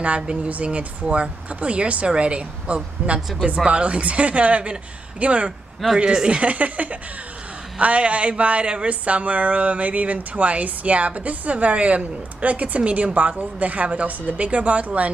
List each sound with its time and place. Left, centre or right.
0.0 s a woman's voice: right
6.4 s a woman's voice: right